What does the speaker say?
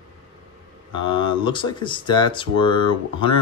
Looks like his stats were